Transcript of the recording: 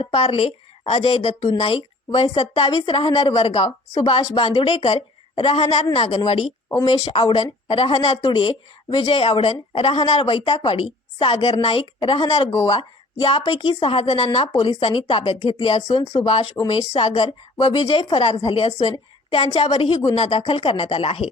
पार्ले, अजय दत्तू नाईक वय 27 राहणार वरगाव, सुभाष बांदिवडेकर राहणार नागनवाडी, उमेश आवडण राहणार तुडये, विजय आवडण राहणार वैताकवाडी, सागर नाईक राहणार गोवा यापैकी 6 जणांना पोलिसांनी ताब्यात घेतले असून सुभाष, उमेश, सागर व विजय फरार झाले असून त्यांच्यावरही गुन्हा दाखल करण्यात आला आहे.